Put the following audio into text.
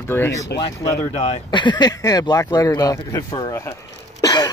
Black leather dye. Black leather dye. For.